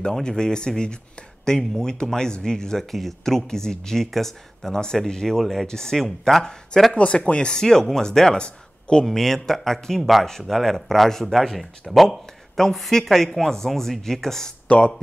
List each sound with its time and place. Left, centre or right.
0.0 s speech: centre
7.0 s speech: left; by 14.5 s centre
14.7 s speech: left